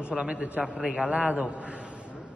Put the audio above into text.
Solamente ci ha regalato.